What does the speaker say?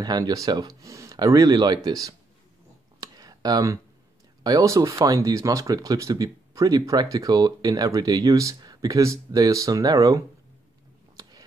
Hand yourself. I really like this. I also find these muskrat clips to be pretty practical in everyday use because they are so narrow.